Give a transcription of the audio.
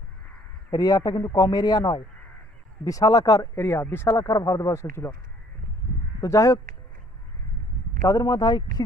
এরিয়াটা কিন্তু কম এরিয়া নয়, বিশালাকার এরিয়া, বিশালাকার ভারতবর্ষ ছিল। তো যাই হোক, তাদের মাথায় কী